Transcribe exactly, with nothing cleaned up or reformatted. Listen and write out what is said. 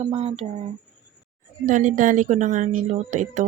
Mother. Dali-dali ko na nga niluto ito.